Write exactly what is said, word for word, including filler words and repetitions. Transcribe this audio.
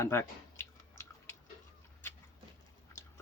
านพัก